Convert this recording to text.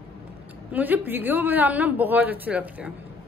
मुझे भीगे हुए बादाम ना बहुत अच्छे लगते हैं।